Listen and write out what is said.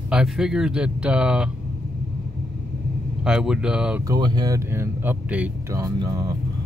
I figured that I would go ahead and update on